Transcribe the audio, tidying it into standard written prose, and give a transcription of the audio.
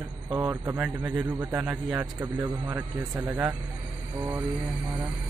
और कमेंट में ज़रूर बताना कि आज का ब्लॉग हमारा कैसा लगा। और ये हमारा।